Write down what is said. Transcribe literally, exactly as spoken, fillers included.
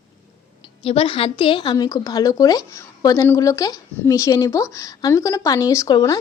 এবার হাত দিয়ে আমি খুব ভালো করে উপাদানগুলোকে মিশিয়ে নিব। আমি কোনো পানি ইউজ করব না।